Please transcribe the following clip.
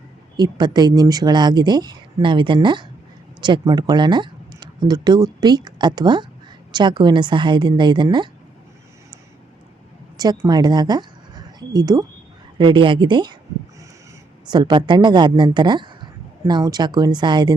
25 ನಿಮಿಷಗಳಾಗಿದೆ. ನಾವಿದನ್ನು ಚೆಕ್ ಮಾಡ್ಕೊಳ್ಳೋಣ. ಒಂದು ಟೂತ್ ಪಿಕ್ ಅಥವಾ ಚಾಕುವಿನ ಸಹಾಯದಿಂದ ಇದನ್ನು ಚೆಕ್ ಮಾಡಿದಾಗ ಇದು ರೆಡಿಯಾಗಿದೆ. ಸ್ವಲ್ಪ ತಣ್ಣಗಾದ ನಂತರ ನಾವು ಚಾಕುವಿನ ಸಹಾಯದಿಂದ.